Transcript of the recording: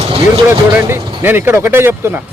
మీరు కూడా చూడండి. నేను ఇక్కడ ఒకటే చెప్తున్నా.